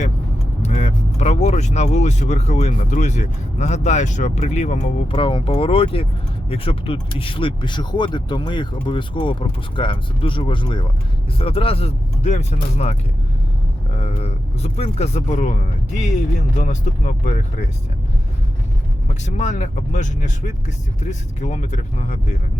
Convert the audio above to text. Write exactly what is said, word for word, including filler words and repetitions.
Е, Праворуч на вулицю Верховинна. Друзі, нагадаю, що при лівому або правому повороті, якщо б тут йшли пішоходи, то ми їх обов'язково пропускаємо. Це дуже важливо. І одразу дивимося на знаки. Е, Зупинка заборонена. Діє він до наступного перехрестя. Максимальне обмеження швидкості тридцять кілометрів на годину.